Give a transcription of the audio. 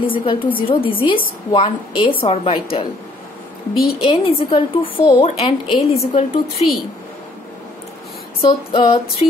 Is equal to 0, this is 1s orbital. Bn is equal to 4 and L is equal to 3. So 3.